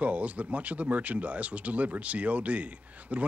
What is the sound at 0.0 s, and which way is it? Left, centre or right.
Speech, right.